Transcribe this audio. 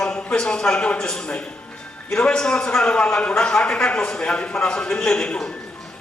30 సంవత్సరాలకే వచ్చేస్తున్నాయి. 20 సంవత్సరాల వాళ్ళకు కూడా హార్ట్ అటాక్లు వస్తున్నాయి. అది మనం అసలు వినలేదు ఎప్పుడు.